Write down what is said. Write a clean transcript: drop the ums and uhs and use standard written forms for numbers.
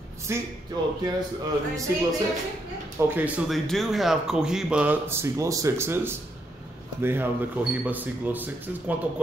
Sí, ¿tienes siglo 6? Okay, so they do have Cohiba Siglo 6s. They have the Cohiba Siglo 6s. ¿Cuánto?